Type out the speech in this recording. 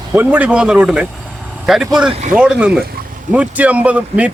പൊന്മുടി പോകുന്ന റൂട്ടിൽ കരിപ്പൂർ റോഡിൽ നിന്ന് 150 മീറ്റർ.